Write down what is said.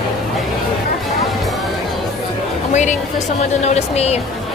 I'm waiting for someone to notice me.